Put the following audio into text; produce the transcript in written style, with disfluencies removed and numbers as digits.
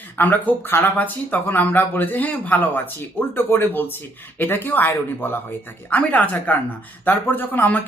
আমরা খুব খারাপ আছি, তখন আমরা বলে যে হ্যাঁ ভালো আছি, উল্টো করে বলছি, এটাকেও আয়রনি বলা হয়ে থাকে। আমি রাজাকার না। তারপর যখন আমাকে